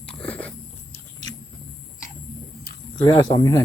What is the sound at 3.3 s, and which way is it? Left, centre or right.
Speech, centre.